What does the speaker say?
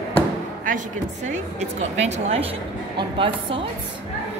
As you can see, it's got ventilation on both sides.